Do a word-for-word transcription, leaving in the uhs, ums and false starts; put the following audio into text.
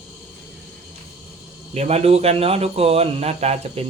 เดี๋ยวมาดูกันเนาะทุกคนหน้าตาจะเป็น